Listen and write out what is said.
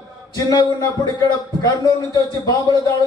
చిన్నగా ఉన్నప్పుడు ఇక్కడ కర్నూలు నుంచి వచ్చి బాంబుల దాడులు.